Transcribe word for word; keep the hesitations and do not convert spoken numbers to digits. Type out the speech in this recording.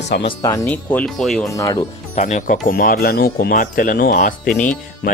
సమస్తాన్ని కోల్పోయి ఉన్నాడు. తన యొక్క కుమారులను, కుమార్తెలను, ఆస్తిని.